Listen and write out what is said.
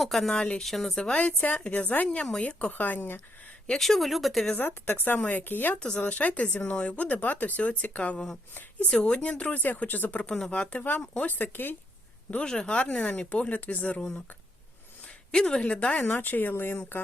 Каналі, що називається "В'язання моє кохання". Якщо ви любите в'язати так само, як і я, то залишайтесь зі мною, буде багато всього цікавого. І сьогодні, друзі, я хочу запропонувати вам ось такий дуже гарний, на мій погляд, візерунок. Він виглядає, наче ялинка.